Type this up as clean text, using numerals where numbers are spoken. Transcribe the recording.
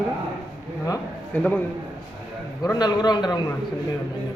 ఎంతమంది? ముగ్గురు నలుగురు ఉంటారు అమ్మా చనిపోయిన వాళ్ళు.